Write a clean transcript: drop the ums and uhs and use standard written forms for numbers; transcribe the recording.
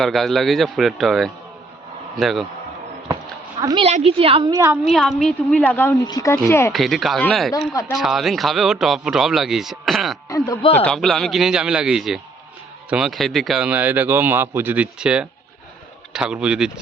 আর গাছ লাগিয়েছে ফুলের টবে, দেখো। আমি লাগিয়েছি, আমি আমি আমি, তুমি লাগাওনি, ঠিক আছে? খেতে কাজ নাই, সারাদিন খাবে। ও টব টব লাগিয়েছে, টবগুলো আমি কিনেছি, আমি লাগিয়েছি। তোমার খেতে কাজ নাই। এই দেখো মা পুজো দিচ্ছে, ঠাকুর পুজো দিচ্ছে।